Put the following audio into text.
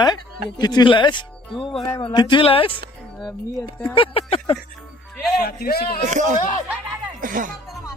कितवीला आहेस? तू बघाय मला. कितवीला आहेस? मी आता.